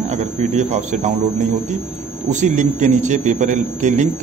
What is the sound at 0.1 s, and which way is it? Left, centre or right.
A man's voice, right.